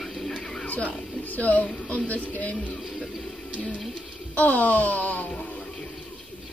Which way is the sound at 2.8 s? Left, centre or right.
Centre.